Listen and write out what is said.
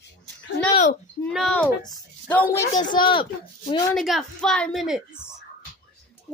No, no! Don't wake us up! We only got 5 minutes.